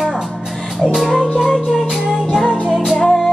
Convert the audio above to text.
Yeah.